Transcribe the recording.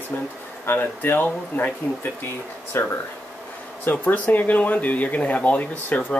On a Dell 1950 server. So first thing you're going to want to do, you're going to have all your server